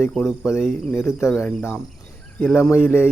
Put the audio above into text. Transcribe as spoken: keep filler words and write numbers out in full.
கொடுப்பதை நிறுத்த வேண்டாம். இளமையிலேயே.